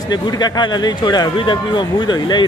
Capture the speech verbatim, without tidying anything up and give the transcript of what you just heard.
इसने गुटखा खाना नहीं छोड़ा अभी तक भी, वो मुंह तो हिला ही।